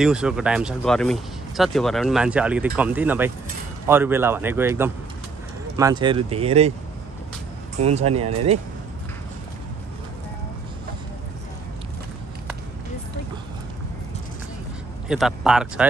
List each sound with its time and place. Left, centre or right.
0.0 s speech: centre
7.8 s speech: centre
15.0 s speech: centre